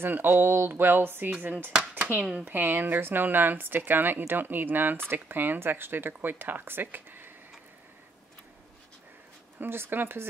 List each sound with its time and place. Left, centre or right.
0.0 s speech: right
1.7 s speech: right
2.4 s speech: right
9.6 s speech: right